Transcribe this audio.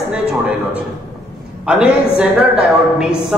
ને જોડેલો છે અને ઝેનર ડાયોડની.